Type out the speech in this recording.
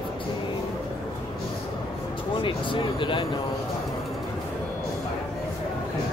1522 that I know of.